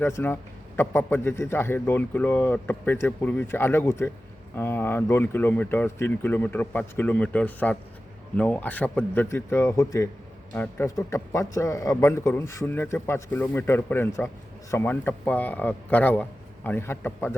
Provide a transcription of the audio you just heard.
रचना टप्पा पद्धतीचा आहे. 2 किलो टप्पे ते पूर्वीचे अलग होते. 2 kilometre, 3 kilometre, 5 kilometre, 7, 9 अशा पद्धतीत होते. तर तो टप्पाच बंद करून 0 ते 5 किलोमीटरपर्यंतचा समान टप्पा करावा आणि हा टप्पा.